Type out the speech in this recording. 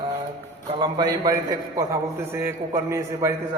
কালাম ভাই বাড়িতে কথা বলতেছে, কুকার নিয়েছে বাড়িতে।